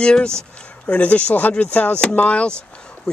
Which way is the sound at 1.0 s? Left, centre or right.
Left.